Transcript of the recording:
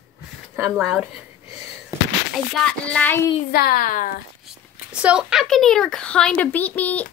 I'm loud. I got Liza. So Akinator kind of beat me.